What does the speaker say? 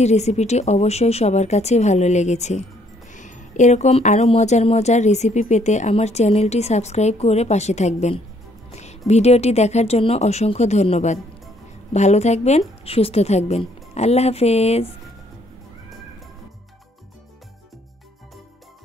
রেসিপিটি অবশ্যই সবার কাছে ভালো লেগেছে। এরকম আরও মজার মজার রেসিপি পেতে আমার চ্যানেলটি সাবস্ক্রাইব করে পাশে থাকবেন। ভিডিওটি দেখার জন্য অসংখ্য ধন্যবাদ। ভালো থাকবেন, সুস্থ থাকবেন। আল্লাহ হাফেজ।